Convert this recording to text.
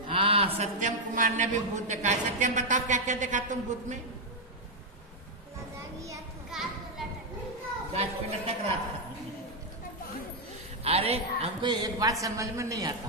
हाँ, सत्यम कुमार ने भी भूत देखा है। सत्यम बताओ क्या क्या देखा तुम भूत में? गाछ पे लटक रहा था। अरे हमको एक बात समझ में नहीं आता।